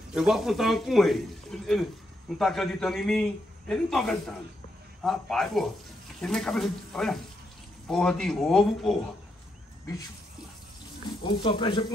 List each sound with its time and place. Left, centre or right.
0.1 s a man's voice: centre
11.2 s speech: centre